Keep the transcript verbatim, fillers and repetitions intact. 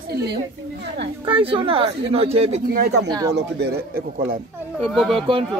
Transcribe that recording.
Kaisona ino chebi ngai kamu tolo kibere ekokolan. Bobo control.